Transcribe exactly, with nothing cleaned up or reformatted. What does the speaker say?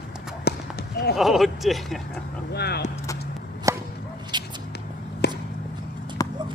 Oh, damn. Wow.